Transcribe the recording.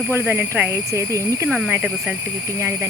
അതുപോലെ തന്നെ ട്രൈ ചെയ്ത് എനിക്ക് നന്നായിട്ട് റിസൾട്ട് കിട്ടി. ഞാനിത്.